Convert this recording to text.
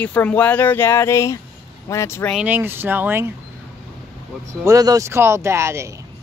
You from weather, Daddy? When it's raining, snowing? What's up? What are those called, Daddy?